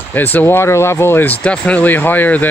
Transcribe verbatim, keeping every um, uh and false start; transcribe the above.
as the water level is definitely higher than